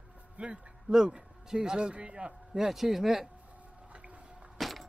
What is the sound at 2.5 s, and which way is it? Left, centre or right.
Speech, centre.